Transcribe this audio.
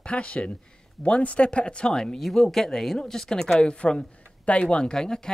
Passion, one step at a time, you will get there. You're not just going to go from day one going, okay,